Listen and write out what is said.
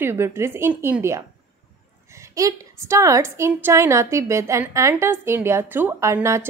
tributaries in India. It starts in China, Tibet and enters India through Arunachal.